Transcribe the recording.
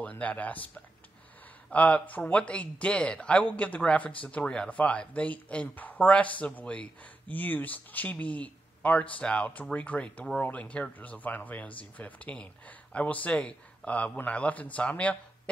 In that aspect. For what they did, I will give the graphics a 3 out of 5. They impressively used chibi art style to recreate the world and characters of Final Fantasy 15. I will say, when I left Insomnia,